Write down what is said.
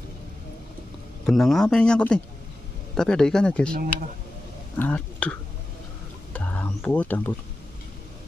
Benang apa yang nyangkut nih? Tapi ada ikannya, guys. Benang merah. Aduh. Damput, damput.